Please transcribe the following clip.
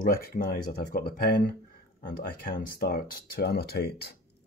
Recognize that I've got the pen and I can start to annotate.